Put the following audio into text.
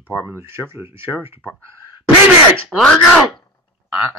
Department, the Sheriff's Department. PBH!